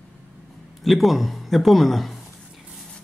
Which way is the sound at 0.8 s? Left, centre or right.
Centre.